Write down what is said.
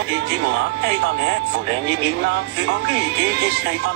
息も合っていたね。それにみんなすごく生き生きしていた。